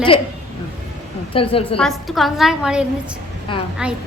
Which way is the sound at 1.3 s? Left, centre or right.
Centre.